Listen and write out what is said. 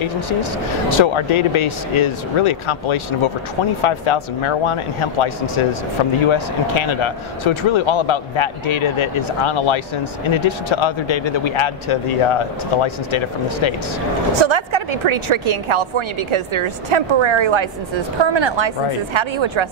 Agencies. So our database is really a compilation of over 25,000 marijuana and hemp licenses from the US and Canada. So it's really all about that data that is on a license, in addition to other data that we add to the license data from the states. So that's got to be pretty tricky in California because there's temporary licenses, permanent licenses. Right. How do you address